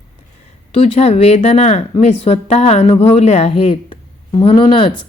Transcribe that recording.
तुझ्या वेदना मी स्वतः अनुभवल्या आहेत, म्हणूनच.